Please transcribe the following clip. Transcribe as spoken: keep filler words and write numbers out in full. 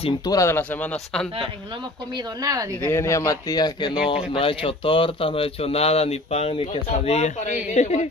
Cintura de la Semana Santa. Ay, no hemos comido nada, dígale. Dije a Matías que no, no ha hecho torta, no ha hecho nada, ni pan, ni quesadilla. Sí.